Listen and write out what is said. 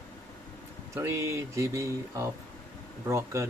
3 GB of broken.